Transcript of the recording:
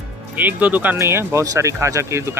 एक दो दुकान नहीं है, बहुत सारी खाजा की दुकान।